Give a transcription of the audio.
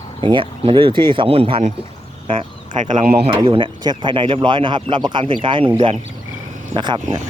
อย่างเงี้ยมันจะอยู่ที่ 21,000นะใครกำลังมองหาอยู่เนี่ยเช็คภายในเรียบร้อยนะครับ รับประกันสินค้าให้1 เดือน นะครับเนี่ย